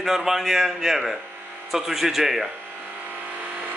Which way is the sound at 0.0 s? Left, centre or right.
Centre.